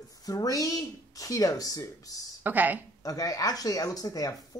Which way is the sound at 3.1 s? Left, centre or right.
Left.